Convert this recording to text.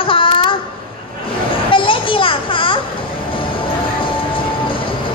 คะ เป็นเลขกี่หลักคะ?